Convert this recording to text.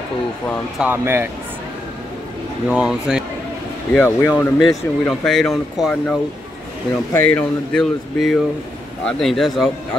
Cool from Timax. You know what I'm saying? Yeah, we on a mission. We done paid on the car note. We done paid on the dealer's bill. I think that's up. I